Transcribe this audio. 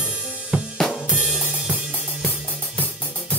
(no speech)